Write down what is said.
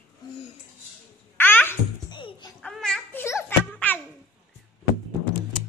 Ah, mati lu tampal.